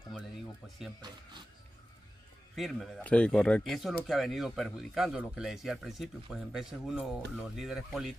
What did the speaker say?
Como le digo, pues siempre firme, ¿verdad? Sí, correcto. Eso es lo que ha venido perjudicando, lo que le decía al principio, pues en veces uno, los líderes políticos,